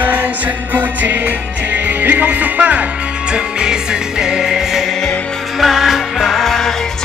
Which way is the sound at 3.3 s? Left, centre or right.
Centre.